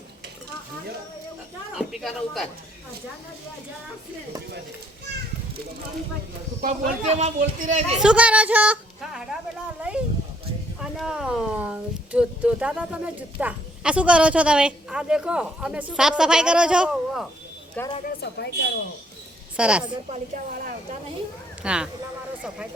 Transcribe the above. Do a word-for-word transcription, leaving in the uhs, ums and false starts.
અંબિકાનો ઉતાર. તું કોઈ બોલતી માં બોલતી રહેજે. શું કરો છો? ખાડા પેલા લઈ અને ધો- ધોતા હતા તમે જૂતા. આ શું કરો છો તમે? આ દેખો, અમે શું સાફ સફાઈ કરો છો? હોવ. ઘર આગળ સફાઈ કરો. સરસ. નગરપાલિકા વાળા આવતા નહીં. હા. એટલે મારો સફાઈ.